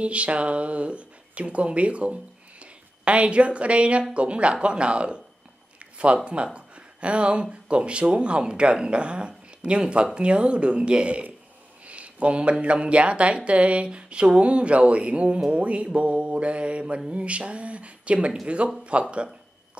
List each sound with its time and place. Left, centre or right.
0.0 s speech: right
5.8 s a sound: right
6.2 s speech: right